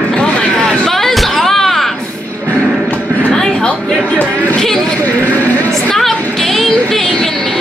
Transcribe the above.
Oh my gosh. Buzz off! Can I help you? Can stop gang banging me.